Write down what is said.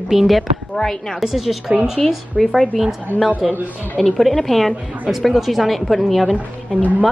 Bean dip right now. This is just cream cheese, refried beans, melted. Then you put it in a pan and sprinkle cheese on it and put it in the oven. And you must